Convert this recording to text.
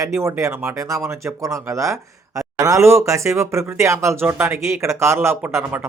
అన్నీ ఉంటాయి అన్నమాట. ఇందా మనం చెప్పుకున్నాం కదా, జనాలు కాసేపు ప్రకృతి అందాలు చూడటానికి ఇక్కడ కార్లు ఆపుకుంటారు అనమాట.